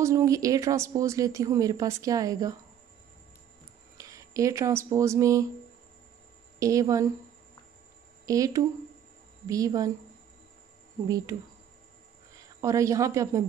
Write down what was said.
लूँगी, A transpose लेती हूँ, मेरे पास क्या आएगा? ए ट्रांसपोज में a1 a2 b1 b2 और यहाँ पे अब मैं।